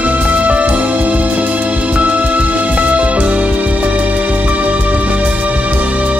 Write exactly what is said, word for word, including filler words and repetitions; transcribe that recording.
(no speech)